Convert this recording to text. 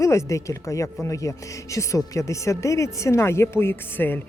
Декілька, як воно є. 659 ціна, є по XL.